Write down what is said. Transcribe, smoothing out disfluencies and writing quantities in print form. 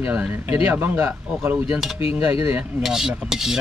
Jalan ya. Jadi abang nggak, oh kalau hujan sepi nggak gitu ya? Nggak kepikiran.